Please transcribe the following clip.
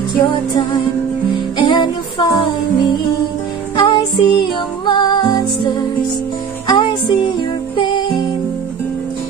Your time and you'll find me. I see your monsters, I see your pain.